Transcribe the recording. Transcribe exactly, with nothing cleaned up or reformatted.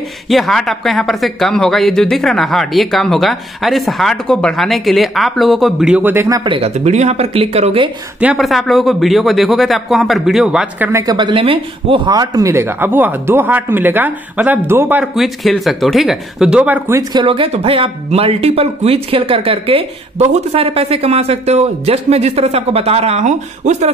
ये हार्ट आपका यहाँ पर से कम होगा, ये जो दिख रहा है ना हार्ट, ये कम होगा। और इस हार्ट को बढ़ाने के लिए आप लोगों को वीडियो को देखना पड़ेगा। तो वीडियो यहाँ पर क्लिक करोगे तो यहाँ पर से आप लोगों को वीडियो को देखोगे तो आपको यहाँ पर वीडियो वॉच करने के बदले में वो हार्ट मिलेगा। अब वो दो हार्ट मिलेगा, मतलब दो बार क्विज खेल सकते हो, ठीक है। तो दो बार क्विज खेलोगे तो भाई आप मल्टीपल क्विज खेल कर करके बहुत सारे पैसे कमा सकते हो। जस्ट मैं जिस तरह से आपको बता रहा हूं उस तरह।